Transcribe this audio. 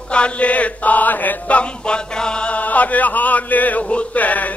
का लेता है दम बदम। अरे हाले हुसैन।